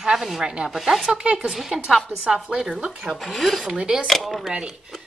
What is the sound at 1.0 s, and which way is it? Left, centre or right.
Speech, right.